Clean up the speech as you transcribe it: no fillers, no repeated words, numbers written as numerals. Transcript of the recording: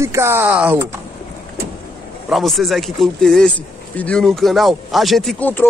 Carro. Pra vocês aí que tem interesse, pediu no canal, a gente encontrou.